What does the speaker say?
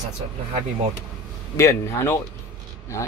Sản xuất là 2011. Biển Hà Nội. Đấy.